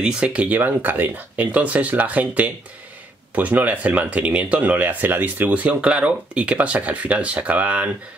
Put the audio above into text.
Dice que llevan cadena. Entonces la gente pues no le hace el mantenimiento, no le hace la distribución, claro. ¿Y qué pasa? Que al final se acaban